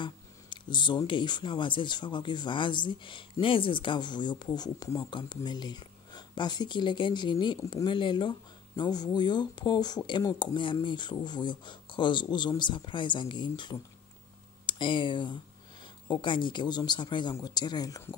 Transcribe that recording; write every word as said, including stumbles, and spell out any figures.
Zonke ii-flowers ezifakwa kwivazi nezi zikaVuyo, phofu uphuma kukaMpumelelo. Bafikile ke endlini uMpumelelo noVuyo, phofu emogqume amehlo uVuyo cause uzomsurprise ngendlu eh okanye ke uzomsurprise ngoTirelo.